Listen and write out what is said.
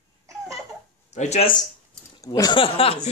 Right, Jess? What the hell is